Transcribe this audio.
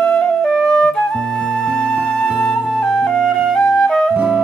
(no speech)